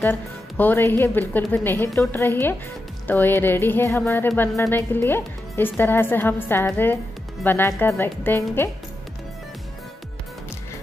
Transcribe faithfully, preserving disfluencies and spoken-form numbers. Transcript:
कर हो रही है, बिल्कुल भी नहीं टूट रही है। तो ये रेडी है हमारे बनाने के लिए। इस तरह से हम सारे बनाकर रख देंगे।